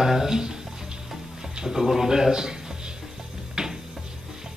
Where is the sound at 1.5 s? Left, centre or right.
Centre.